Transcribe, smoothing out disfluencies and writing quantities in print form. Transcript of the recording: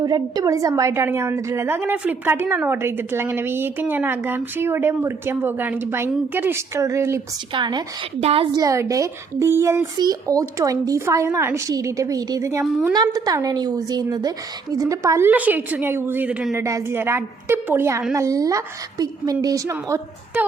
ഒരു അടിപൊളി സംഭവമായിട്ടാണ് ഞാൻ വന്നിട്ടുള്ളത്. അങ്ങനെ ഫ്ലിപ്കാർട്ടിൽ നിന്നാണ് ഓർഡർ ചെയ്തിട്ടുള്ളത്. അങ്ങനെ വേഗം ഞാൻ ആകാംക്ഷയോടെ മുറിക്കാൻ പോകുകയാണെങ്കിൽ ഭയങ്കര ഇഷ്ടമുള്ളൊരു ലിപ്സ്റ്റിക്കാണ് ഡാസ്ലറുടെ DLC 025 എന്നാണ് ഷെയ്ഡിന്റെ പേര്. ഇത് ഞാൻ മൂന്നാമത്തെ തവണയാണ് യൂസ് ചെയ്യുന്നത്. ഇതിന്റെ പല ഷെയ്ഡ്സും ഞാൻ യൂസ് ചെയ്തിട്ടുണ്ട്. ഡാസ്ലർ അടിപൊളിയാണ്, നല്ല പിഗ്മെൻറ്റേഷനും ഒറ്റ.